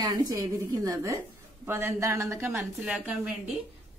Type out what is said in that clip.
ആണ് ചെയ്തിരിക്കുന്നത്. അപ്പൊ അതെന്താണെന്നൊക്കെ മനസ്സിലാക്കാൻ വേണ്ടി.